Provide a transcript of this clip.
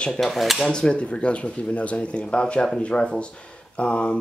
Checked out by a gunsmith, if your gunsmith even knows anything about Japanese rifles.